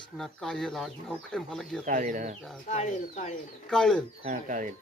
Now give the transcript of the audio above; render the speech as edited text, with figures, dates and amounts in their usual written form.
कृष्णा कायल आडनाव काय मला घेता येत काळेल, हा. नाही. काळेल काळेल. काळेल. हा, काळेल.